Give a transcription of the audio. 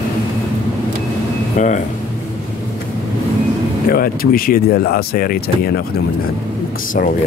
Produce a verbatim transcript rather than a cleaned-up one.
آه ايوا هاد التويشيه ديال العصيري تا هي ناخذو منها نقصرو بها.